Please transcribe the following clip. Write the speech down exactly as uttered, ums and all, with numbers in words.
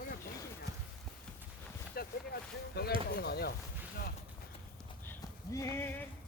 진짜 세계가 최고. 형이 할 건 아니야. 예.